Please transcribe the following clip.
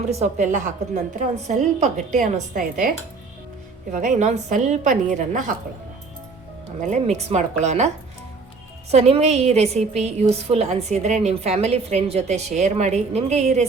ಸೊಪ್ಪೆಲ್ಲ ಹಾಕಿದ ನಂತರ ಒಂದು ಸ್ವಲ್ಪ ಗಟ್ಟಿ ಅನ್ನಿಸ್ತಾ ಇದೆ. ಇವಾಗ ಇನ್ನೊಂದು ಸ್ವಲ್ಪ ನೀರನ್ನು ಹಾಕ್ಕೊಳ್ಳೋಣ, ಆಮೇಲೆ ಮಿಕ್ಸ್ ಮಾಡ್ಕೊಳ್ಳೋಣ. ಸೊ ನಿಮಗೆ ಈ ರೆಸಿಪಿ ಯೂಸ್ಫುಲ್ ಅನಿಸಿದರೆ ನಿಮ್ಮ ಫ್ಯಾಮಿಲಿ ಫ್ರೆಂಡ್ ಜೊತೆ ಶೇರ್ ಮಾಡಿ. ನಿಮಗೆ ಈ ರೆಸಿಪಿ.